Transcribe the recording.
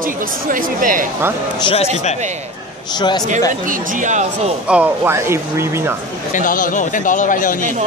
Got sure SP pack. Huh? Sure SP pack. Sure SP pack. Guaranteed GR also. Oh, what if we win ah? $10, no, $10 right there only.